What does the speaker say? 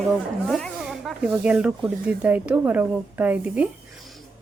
ಬಂದೆ. ಇವಾಗ ಎಲ್ಲರೂ ಕುಡ್ದಿದ್ದಾಯಿತು, ಹೊರಗೆ ಹೋಗ್ತಾ ಇದ್ದೀವಿ.